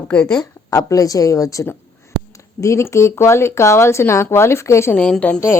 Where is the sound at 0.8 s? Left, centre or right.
Left.